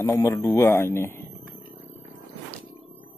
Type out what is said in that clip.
Nomor 2 ini.